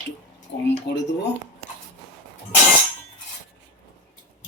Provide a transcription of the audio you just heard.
একটু কম করে দেবো।